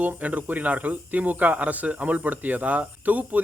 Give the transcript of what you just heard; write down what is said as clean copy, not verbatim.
என்று கூறினார்கள். திமுக அரசு அமுல்படுத்தியதா? தொகுப்பூதிய.